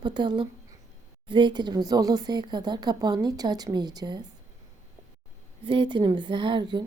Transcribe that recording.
Kapatalım. Zeytinimizi olasıya kadar kapağını hiç açmayacağız. Zeytinimizi her gün